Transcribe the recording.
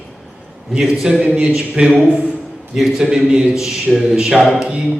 Nie chcemy mieć pyłów, nie chcemy mieć siarki.